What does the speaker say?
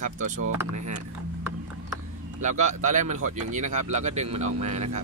ครับตัวโช้คนะฮะ เราก็ตอนแรกมันหดอยู่อย่างนี้นะครับเราก็ดึงมันออกมานะครับ